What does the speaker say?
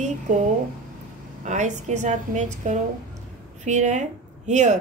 को आइस के साथ मैच करो। फिर है हियर।